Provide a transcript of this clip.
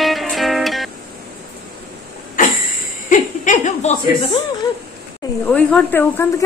ওই ঘরটা ওখান থেকে।